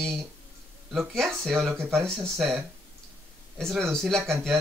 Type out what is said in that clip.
Y lo que hace o lo que parece hacer es reducir la cantidad.